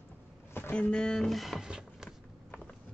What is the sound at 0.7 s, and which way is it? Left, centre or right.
Speech, left.